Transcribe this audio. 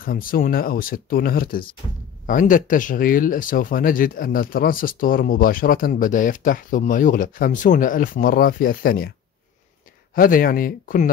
50 أو 60 هرتز. عند التشغيل سوف نجد أن الترانزستور مباشرة بدأ يفتح ثم يغلق 50,000 مرة في الثانية. هذا يعني كنا.